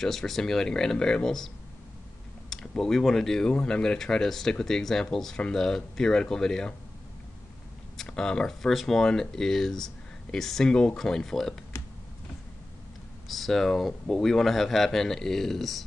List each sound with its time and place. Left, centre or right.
0.0 s speech: centre
2.5 s speech: centre
8.0 s speech: centre
11.7 s a sound: left
13.3 s speech: centre